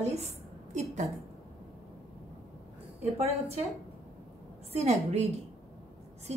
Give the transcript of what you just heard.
ইত্যাদি। এরপরে হচ্ছে সিনাগ্রিডি।